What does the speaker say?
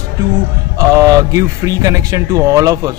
To give free connection to all of us.